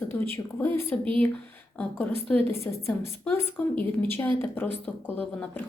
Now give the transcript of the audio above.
Садочок, ви собі користуєтеся цим списком і відмічаєте просто, коли вона приходить.